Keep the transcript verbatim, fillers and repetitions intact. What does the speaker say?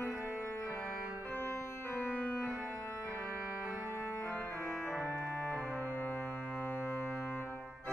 (no speech)